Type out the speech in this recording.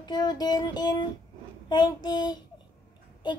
Then in 90.